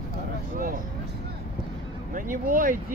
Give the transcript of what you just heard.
Хорошо. На него иди.